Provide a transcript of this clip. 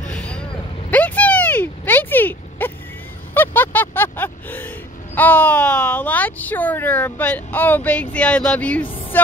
Banksy! Banksy! Oh, a lot shorter, but oh, Banksy, I love you so